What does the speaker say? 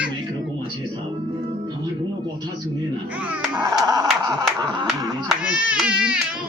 একরকম আছে সাব, আমার কোনো কথা শুনে না।